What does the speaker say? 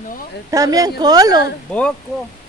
También colo. Boco.